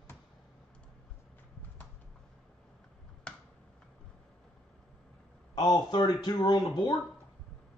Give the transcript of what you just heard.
All 32 are on the board.